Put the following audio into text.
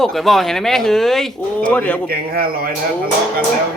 ก็บอกเห็นไหมเฮ้ย โอ้ เดี๋ยวผม แก๊ง 500 นะฮะ ทะเลาะกันแล้ว